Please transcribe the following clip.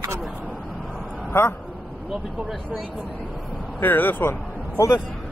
Huh? Here, this one. Hold this.